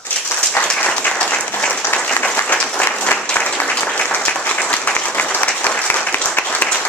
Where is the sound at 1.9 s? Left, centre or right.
Left.